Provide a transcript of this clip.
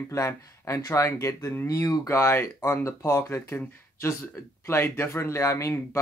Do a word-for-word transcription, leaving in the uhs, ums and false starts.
Plan and try and get the new guy on the park that can just play differently. I mean,